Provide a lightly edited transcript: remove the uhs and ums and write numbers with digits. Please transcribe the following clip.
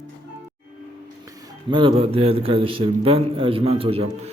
Merhaba değerli kardeşlerim, ben Ercüment Hocam.